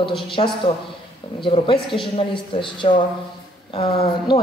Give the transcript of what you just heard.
Дуже часто європейські журналісти, що ну,